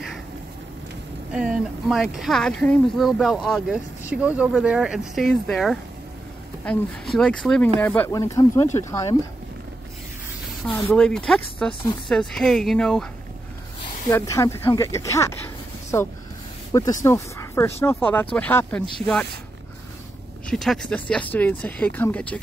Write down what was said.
And my cat, her name is Little Belle August. She goes over there and stays there, and she likes living there, but when it comes winter time, the lady texts us and says, hey, you know, you got time to come get your cat. So with the first snowfall, that's what happened. She texted us yesterday and said, hey, come get your